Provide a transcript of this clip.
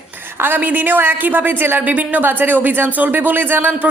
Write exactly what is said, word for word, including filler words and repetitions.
আগামী দিনেও একইভাবে জেলার বিভিন্ন বাজারে অভিযান চলবে বলে জানান।